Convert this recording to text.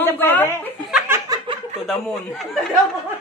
Pwede. To the moon.